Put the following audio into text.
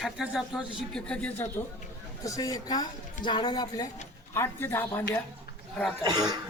छाटत जातो, जशी पिकं घेत जातो, तसं एका झाडाला आपल्या 8 ते 10 फांद्या राहतात.